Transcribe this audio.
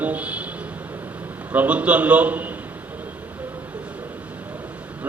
ప్రభుత్వంలో.